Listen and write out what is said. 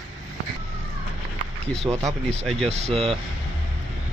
Okay, so what happened is I just